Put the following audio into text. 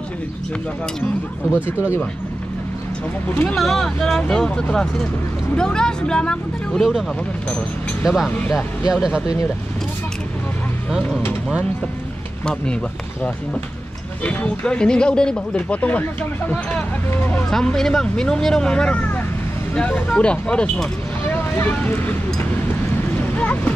Sini, belakang. Tuh buat situ lagi, Bang. Ini mau terasi. Tuh terasinya tuh. Udah sebelah aku tadi. Udah nggak apa-apa taruh. Udah, Bang, udah. Ya udah satu ini udah. Mantep. Maaf nih, Bang. Terasi, Bang. Ini enggak udah nih, Bang, udah dipotong, Bang. Sampai ini, Bang, minumnya dong, Bang Maro. Udah, semua.